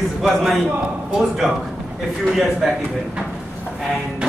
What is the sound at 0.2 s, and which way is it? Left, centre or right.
Speech, centre.